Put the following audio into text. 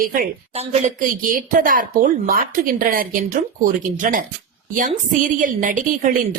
தங்களுக்கு ஏற்றதாற்போல் மாற்றுகின்றனர் என்றும் கூறுகின்றனர். Young serial நடிகைகளின்.